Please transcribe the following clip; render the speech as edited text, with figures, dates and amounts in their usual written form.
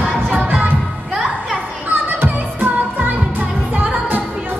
Got your back. Go, Gussie. On the baseball diamond, I was out on the field.